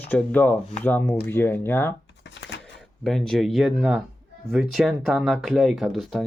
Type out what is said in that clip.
Jeszcze do zamówienia będzie jedna wycięta naklejka. Dostanie.